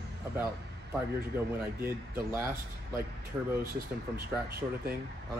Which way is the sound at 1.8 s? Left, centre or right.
Centre.